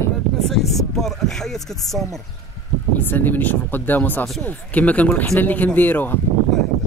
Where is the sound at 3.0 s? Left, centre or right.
Left.